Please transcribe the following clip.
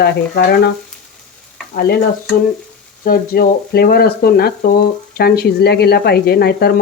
आहे, कारण आले लसूणचा जो फ्लेवर असतो ना तो छान शिजल्या गेला पाहिजे, नाहीतर.